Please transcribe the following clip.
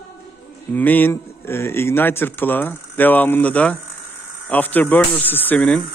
Main igniter plug'ı, devamında da afterburner sisteminin.